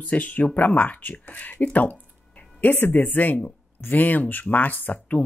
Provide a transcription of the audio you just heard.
Sextil para Marte. Então, esse desenho, Vênus, Marte, Saturno,